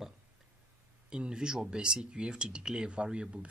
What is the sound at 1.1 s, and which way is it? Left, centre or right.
Speech, right.